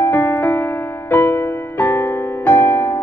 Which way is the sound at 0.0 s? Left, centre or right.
Left.